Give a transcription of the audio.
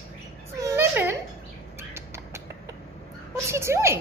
Lemon? What's he doing?